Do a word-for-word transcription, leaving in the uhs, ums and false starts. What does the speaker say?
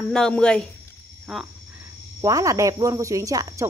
N mười. Đó. Quá là đẹp luôn cô chú anh chị ạ. Chậu.